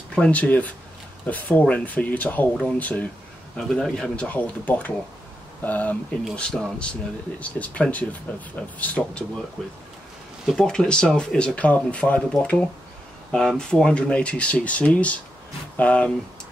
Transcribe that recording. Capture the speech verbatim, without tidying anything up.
Plenty of, of forend for you to hold on to uh, without you having to hold the bottle um, in your stance. You know, it's, there's plenty of, of, of stock to work with. The bottle itself is a carbon fibre bottle, um, four hundred eighty C C's. Um,